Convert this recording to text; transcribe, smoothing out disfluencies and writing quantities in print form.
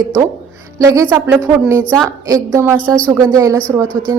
येतो. लगेच आपल्या फोडणीचा एकदम असा सुगंध यायला सुरुवात होते.